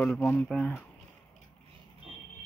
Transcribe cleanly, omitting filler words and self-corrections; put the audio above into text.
Petrol pump है।